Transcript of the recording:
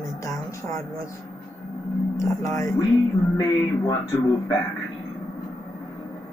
Only downside was that, like, We may want to move back.